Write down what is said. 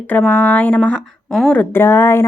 విక్రమాయ నమః. ఓం రుద్రాయ.